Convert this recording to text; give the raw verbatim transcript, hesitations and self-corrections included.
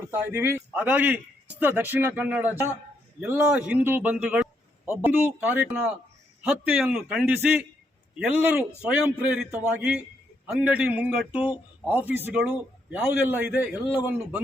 ಕೊಡ್ತಾ ಇದ್ದೀವಿ. ಹಾಗಾಗಿ ಸಮಸ್ತ ದಕ್ಷಿಣ ಕನ್ನಡ ಜ- ಎಲ್ಲ ಹಿಂದೂ ಬಂಧುಗಳು ಒಬ್ಬ ಹಿಂದೂ ಕಾರ್ಯಕ್ರಮ ಹತ್ಯೆಯನ್ನು ಖಂಡಿಸಿ ಎಲ್ಲರೂ ಸ್ವಯಂ ಪ್ರೇರಿತವಾಗಿ ಅಂಗಡಿ ಮುಂಗಟ್ಟು, ಆಫೀಸ್ಗಳು ಯಾವುದೆಲ್ಲ ಇದೆ ಎಲ್ಲವನ್ನು ಬಂದ್.